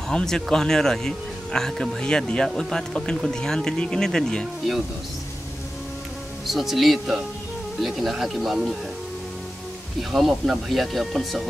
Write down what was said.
हम जे कहने रही अहाँके भैया दिया, ओहि बात पर कनिको ध्यान देलियै कि नहि देलियै? यौ दोस्त, सोचलिए तऽ, लेकिन अहाँके मालूम है कि हम अपना भैया के अपन।